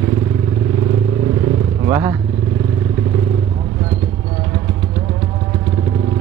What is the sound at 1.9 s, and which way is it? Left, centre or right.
Speech, centre.